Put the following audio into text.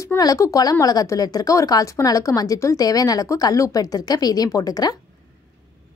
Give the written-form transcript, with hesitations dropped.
Spoon அளவுக்கு குழம்பு மிளகாத்தூள் எடுத்திருக்கேன். ஒரு 1/4 ஸ்பூன் அளவுக்கு மஞ்சத்தூள், தேவையான அளவுக்கு கல் உப்பு எடுத்திருக்கேன். இப்போ இதையும் போட்டுக்கிறேன்.